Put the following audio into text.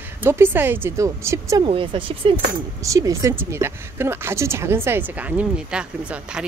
높이 사이즈도 10.5에서 10cm, 11cm입니다. 그럼 아주 작은 사이즈가 아닙니다. 그러면서 다리.